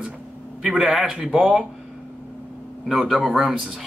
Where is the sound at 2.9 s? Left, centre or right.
Centre.